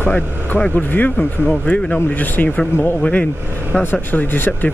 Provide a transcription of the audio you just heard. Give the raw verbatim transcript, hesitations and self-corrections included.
Quite a, quite a good view of them from over here. We normally just see them from motorway, and that's actually deceptive.